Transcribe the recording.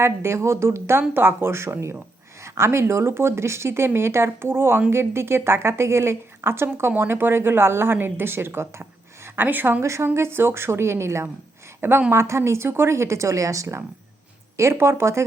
দেহ দুর্দান্ত আকর্ষণীয়। আমি লোলুপ দৃষ্টিতে মেয়েটার পুরো অঙ্গের দিকে তাকাতে গেলে আচমকা মনে পড়ে গেল আল্লাহর নির্দেশের কথা। আমি সঙ্গে সঙ্গে চোখ সরিয়ে নিলাম এবং মাথা নিচু করে হেঁটে চলে আসলাম। এরপর পথে।